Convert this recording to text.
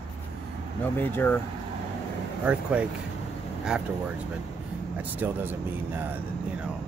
No major earthquake afterwards, but that still doesn't mean, you know,